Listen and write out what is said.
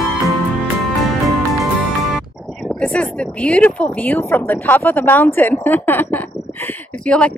This is the beautiful view from the top of the mountain. I feel like